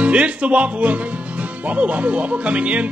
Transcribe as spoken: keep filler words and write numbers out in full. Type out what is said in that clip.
It's the Waffle Woofer. Waffle, waffle, waffle coming in.